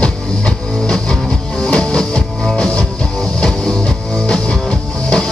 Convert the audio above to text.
(no speech)